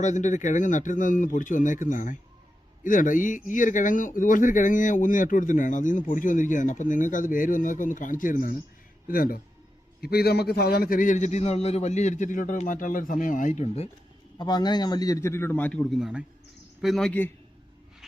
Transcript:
ഇതിന്റെ ഒരു കിഴങ്ങ് നട്ടിരുന്നതിൽ നിന്ന് പൊടിച്ച് വന്നേക്കുന്നതാണ്. ഇത് കണ്ടോ, ഈ ഒരു കിഴങ്ങ് ഇതുപോലത്തെ ഒരു കിഴങ്ങ് ഞാൻ ഊന്നി നട്ടു കൊടുത്തിട്ടാണ് അതിൽ നിന്ന് പൊടിച്ച് വന്നിരിക്കുന്നതാണ്. അപ്പം നിങ്ങൾക്കത് വേര് വന്നതൊക്കെ ഒന്ന് കാണിച്ചു തരുന്നതാണ്. ഇത് കണ്ടോ, ഇപ്പോൾ ഇത് നമുക്ക് സാധാരണ ചെറിയ ചെടിച്ചട്ടിയിൽ നിന്നുള്ളൊരു വലിയ ചെടിച്ചട്ടിയിലോട്ട് മാറ്റാനുള്ളൊരു സമയമായിട്ടുണ്ട്. അപ്പോൾ അങ്ങനെ ഞാൻ വലിയ ചെടിച്ചട്ടിയിലോട്ട് മാറ്റി കൊടുക്കുന്നതാണ്. ഇപ്പോൾ ഇത് നോക്കിയേ.